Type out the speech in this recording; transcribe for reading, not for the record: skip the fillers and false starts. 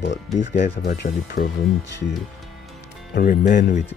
But these guys have actually proven to remain with